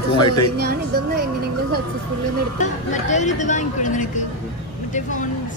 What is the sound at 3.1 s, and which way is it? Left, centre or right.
Speech, left.